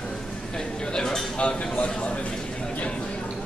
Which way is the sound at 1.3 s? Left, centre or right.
Centre.